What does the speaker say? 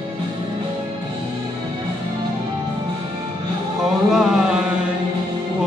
后来。